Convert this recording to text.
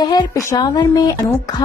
शहर पेशावर में अनोखा।